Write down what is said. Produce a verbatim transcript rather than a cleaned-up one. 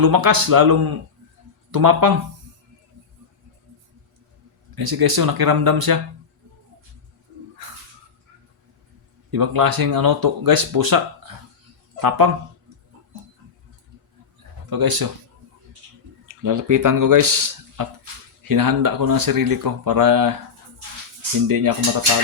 Lumakas, lalong tumapang. Ayan si guys, oh, nakiramdam siya. Ibang klaseng ano to guys, pusa. Tapang. Ito guys, oh. Lalapitan ko guys at hinahanda ko ng sarili ko para hindi niya ako matatalo.